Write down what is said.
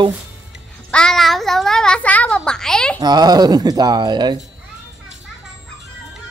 35, 66, 36, 37. Ờ, trời ơi.